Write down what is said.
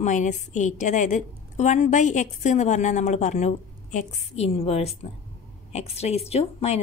-8, അതായത് 1 by X എന്ന് പറഞ്ഞാൽ നമ്മൾ പറഞ്ഞു X inverse, x raise to.